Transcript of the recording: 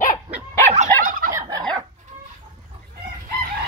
(no speech)